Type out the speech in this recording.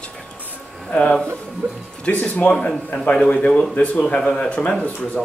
This is more, and by the way, this will have a tremendous result.